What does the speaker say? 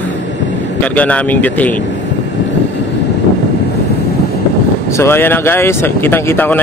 Karga naming butane. So ayan na guys, kitang-kita ko na.